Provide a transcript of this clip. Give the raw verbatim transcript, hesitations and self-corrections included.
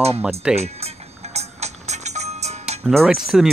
My day. No rights to the music.